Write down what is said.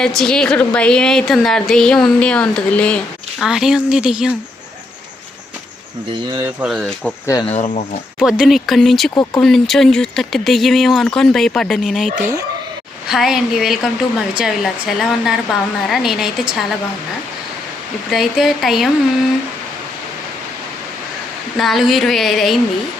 చీకటి భయం అవుతుంది. ఆడ దెయ్యం ఉండే ఉంటుందిలే. ఆడే ఉంది దెయ్యం. దెయ్యం పడదు, కుక్క నిద్రముఖం. పొద్దున ఇక్కడి నుంచి కుక్క నుంచొని చూస్తుంటే దెయ్యమేమో అనుకొని భయపడ్డా నేనైతే. హాయ్ అండి, welcome to Mavija vlogs. ఎలా ఉన్నారు? బాగున్నారా? నేనైతే చాలా బాగున్నా. ఇప్పుడైతే టైం 4:25 అయింది.